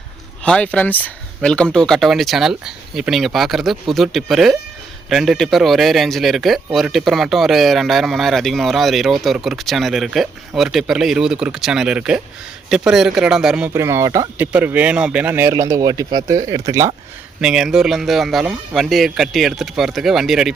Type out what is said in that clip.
Hi friends, welcome to Kattavandi channel. இப்போ நீங்கள் பார்க்குறது புது டிப்பரு. ரெண்டு டிப்பர் ஒரே ரேஞ்சில் இருக்குது. ஒரு டிப்பர் மட்டும் ஒரு 2000 3000 அதிகமாக வரும். அதில் 21 குறுக்கு சேனல் இருக்குது. ஒரு டிப்பரில் 20 குறுக்கு சேனல் இருக்குது. டிப்பர் இருக்கிற இடம் தருமபுரி மாவட்டம். டிப்பர் வேணும் அப்படின்னா நேரில் வந்து ஓட்டி பார்த்து எடுத்துக்கலாம். நீங்கள் எந்த ஊர்லேருந்து வந்தாலும் வண்டியை கட்டி எடுத்துகிட்டு போகிறதுக்கு வண்டி ரெடி.